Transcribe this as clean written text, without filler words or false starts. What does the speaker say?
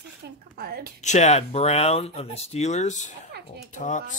Chad Brown of the Steelers. Old Tops.